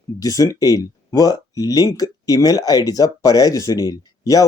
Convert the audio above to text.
दिसून येईल व लिंक ईमेल IDचा पर्याय दिसून येईल. या.